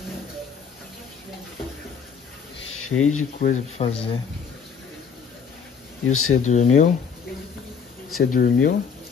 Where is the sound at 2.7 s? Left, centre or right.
Left.